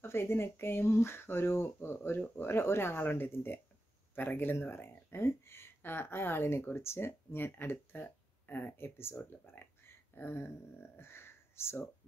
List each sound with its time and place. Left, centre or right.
0.0 s speech: left